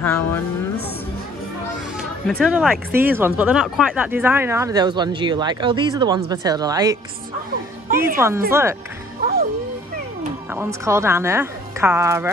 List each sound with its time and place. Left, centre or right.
0.0 s speech: centre
2.0 s speech: centre
8.2 s speech: centre
10.5 s speech: centre